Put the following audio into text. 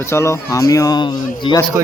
চলো আমিও জিজ্ঞাসা করি।